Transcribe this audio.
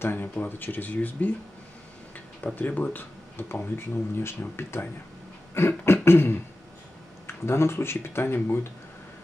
Питание платы через USB потребует дополнительного внешнего питания. В данном случае питание будет